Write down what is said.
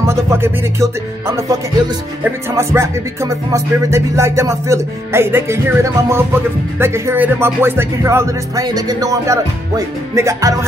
Motherfucking beat and killed it. I'm the fucking illest. Every time I rap, it be coming from my spirit. They be like, damn, I feel it. Hey, they can hear it in my motherfucking, they can hear it in my voice. They can hear all of this pain. They can know I'm gotta wait, nigga, I don't have.